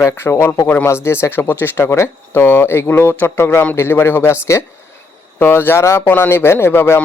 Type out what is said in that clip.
100 অল্প করে মাছ দিয়েছে, 125টা করে। তো এগুলো চট্টগ্রাম ডেলিভারি হবে আজকে। তো যারা পোনা নেবেন এভাবে।